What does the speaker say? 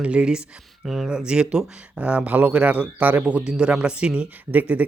Ladies যেহেতু ভালো করে আর তারে বহুত দিন ধরে আমরা চিনি, দেখতে।